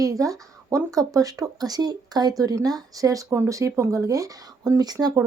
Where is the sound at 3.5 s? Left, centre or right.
Right.